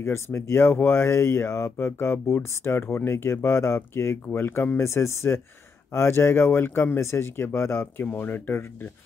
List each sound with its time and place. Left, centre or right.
0.0 s speech: left